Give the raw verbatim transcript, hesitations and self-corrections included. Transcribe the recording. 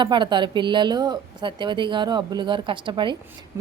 పడతారు పిల్లలు. సత్యవతి గారు, అబ్బులు గారు కష్టపడి.